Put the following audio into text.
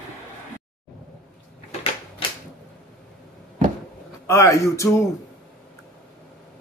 All right, YouTube.